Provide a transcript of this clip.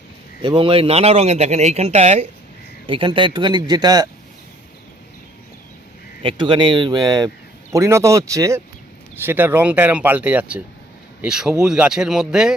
এবং ওই নানা রঙের দেখেন এইখানটায় একটুখানি যেটা একটুখানি পরিণত হচ্ছে, সেটার রঙটা এরম পাল্টে যাচ্ছে। এই সবুজ গাছের মধ্যে।